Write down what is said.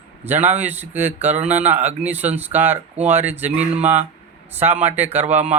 જણાવીશ કે કર્ણના અગ્નિ સંસ્કાર કુંવારી જમીનમાં શા માટે કરવામાં.